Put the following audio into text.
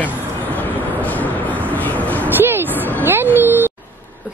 Cheers! Yummy!